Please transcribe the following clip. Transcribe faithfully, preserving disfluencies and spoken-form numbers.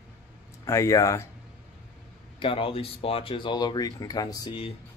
I uh, got all these splotches all over. You can kind of see.